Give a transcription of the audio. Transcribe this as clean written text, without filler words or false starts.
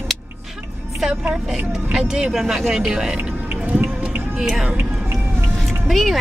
So perfect. I do, but I'm not gonna do it. Yeah. But anyway.